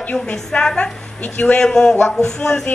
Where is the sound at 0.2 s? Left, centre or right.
Centre.